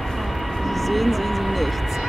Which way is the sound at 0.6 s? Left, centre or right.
Centre.